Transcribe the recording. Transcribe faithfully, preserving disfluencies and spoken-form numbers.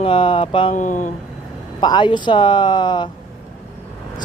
Uh, pang paayos sa.